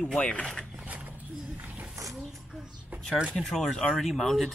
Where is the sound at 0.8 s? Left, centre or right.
Right.